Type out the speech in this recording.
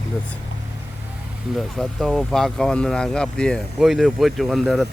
இந்த சத்தவை பார்க்க வந்து நாங்கள் அப்படியே கோயிலுக்கு போயிட்டு வந்த இடத்துல.